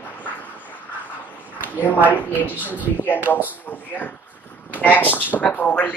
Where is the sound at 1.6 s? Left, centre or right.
Left.